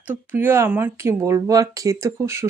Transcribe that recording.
প্রিয় আমার, কি বলবো, আর খেতে খুব।